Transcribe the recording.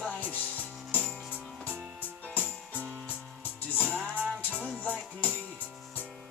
Device designed to enlighten me.